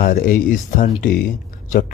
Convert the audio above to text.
আর এই স্থানটি।